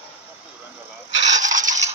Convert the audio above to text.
Uma puranga lá.